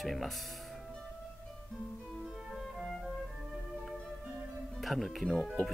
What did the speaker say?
めます。タヌキのオブ